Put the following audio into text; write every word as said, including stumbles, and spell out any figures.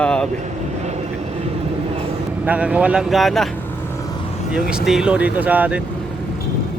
Grabe. Nakakawalang gana yung estilo dito sa atin.